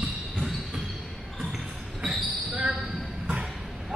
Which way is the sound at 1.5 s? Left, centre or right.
Centre.